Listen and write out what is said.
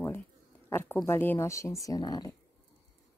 Arcobaleno ascensionale.